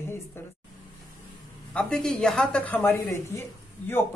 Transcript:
हैं इस तरह। अब देखिए यहाँ तक हमारी रहती है योक।